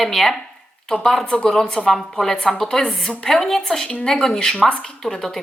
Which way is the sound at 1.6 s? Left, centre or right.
Centre.